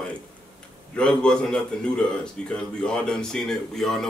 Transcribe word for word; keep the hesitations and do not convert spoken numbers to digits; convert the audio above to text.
Like, drugs wasn't nothing new to us because we all done seen it. We all know.